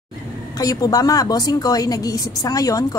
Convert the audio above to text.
Kayo po ba mga bossing ko ay nag-iisip sa ngayon kung